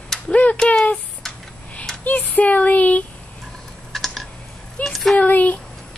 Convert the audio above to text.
Lucas! You silly. You silly.